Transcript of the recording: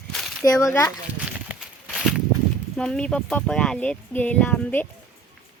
ते बघा, mummy papa पण आलेत घ्यायला आंबे.